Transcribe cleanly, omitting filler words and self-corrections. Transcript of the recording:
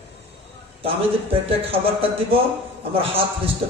তা আমি যে পেটে খাবারটা দিব, আমার হাত হৃষ্ট।